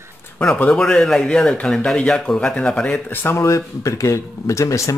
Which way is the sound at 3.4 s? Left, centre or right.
Left.